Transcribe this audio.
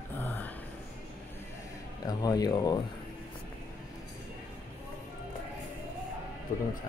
啊，然后有不动产。